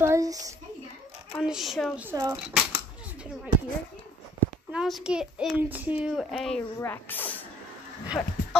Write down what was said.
Buzz on the shelf, so just put him right here. Now let's get into a Rex.